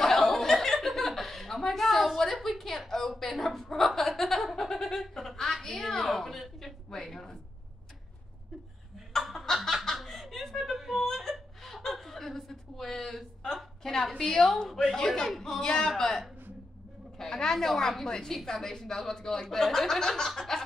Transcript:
Oh my gosh. So what if we can't open a product? I am. Open it? Wait, hold on. You just had to pull it. It was a twist. Can I feel? Wait, you can, yeah, but. Okay. I gotta know where I'm putting cheek foundation. I was about to go like this.